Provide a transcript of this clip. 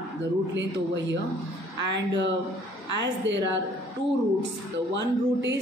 The root length over here, and as there are two roots, the one root is